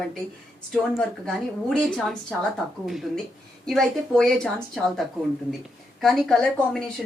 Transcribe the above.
Stone work కానీ ఊడే chance చాలా తక్కువ ఉంటుంది. ఇవైతే పోయే ఛాన్స్ చాలా తక్కువ ఉంటుంది. కానీ కలర్ కాంబినేషన్.